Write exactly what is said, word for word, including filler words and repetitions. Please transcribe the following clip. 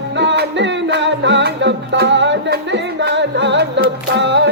நானே நானானம் தானே நானானம்.